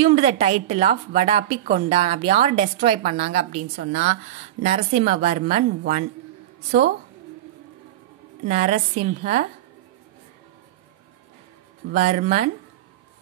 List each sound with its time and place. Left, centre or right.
0.0 s a woman's voice: right
8.5 s a woman's voice: right
11.9 s a woman's voice: right